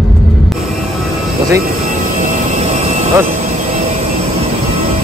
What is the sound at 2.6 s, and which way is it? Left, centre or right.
Vehicle, right.